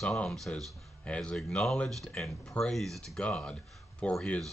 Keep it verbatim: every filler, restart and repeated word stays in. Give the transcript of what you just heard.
Psalms has, has acknowledged and praised God for his